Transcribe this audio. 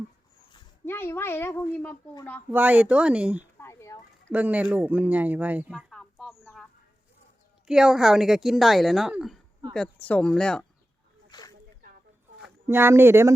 ใหญ่ไว้แล้วพวกนี้มาปูเนาะ ไวตัวนี่ ใช่แล้ว เบิ่งในลูกมันใหญ่ไว มะขามป้อมนะคะ เกี่ยวข้าวนี่ก็กินได้แหล้วเนาะ มันก็สมแล้ว ยามนี่เด้มัน